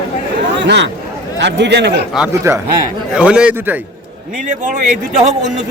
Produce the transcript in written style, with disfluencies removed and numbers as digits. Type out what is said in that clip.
না, আর দুইটা নেবো। আর দুটা? হ্যাঁ। হলে এই দুটাই। নিলে বড় এই দুটো হোক, অন্য।